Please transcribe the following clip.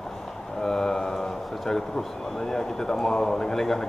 Secara terus. Maknanya kita tak mau lengah-lengah lagi.